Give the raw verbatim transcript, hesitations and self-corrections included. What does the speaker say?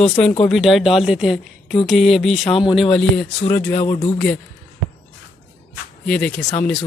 दोस्तों इनको भी डाइट डाल देते हैं क्योंकि ये अभी शाम होने वाली है, सूरज जो है वो डूब गया। ये देखिए सामने।